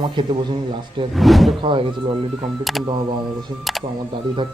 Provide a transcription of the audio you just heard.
আমার খেতে বসেনি, লাস্টে আমাদের খাওয়া হয়ে গেছিলো অলরেডি কমপ্লিট, কিন্তু আমার বাবা মা বসেনি, তো আমার দাঁড়িয়ে থাকতে।